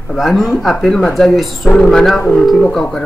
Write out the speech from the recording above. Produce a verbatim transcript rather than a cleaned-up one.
Bani appel madzayo isisone mana omuntu ilo.